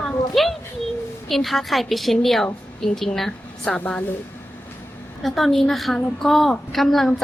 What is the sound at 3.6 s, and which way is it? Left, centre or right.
Speech, centre.